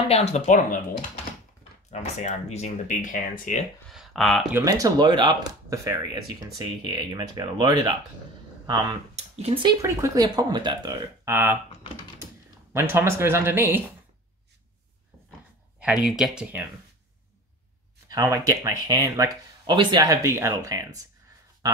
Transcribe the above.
Come down to the bottom level. Obviously, I'm using the big hands here. You're meant to load up the ferry, as you can see here. You're meant to be able to load it up. You can see pretty quickly a problem with that, though. When Thomas goes underneath, how do you get to him? How do I get my hand? Like, obviously I have big adult hands.